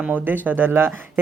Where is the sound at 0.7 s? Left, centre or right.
Right.